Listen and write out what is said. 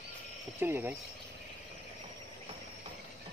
Kecil ya guys.